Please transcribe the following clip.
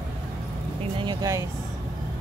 Tingnan nyo, guys.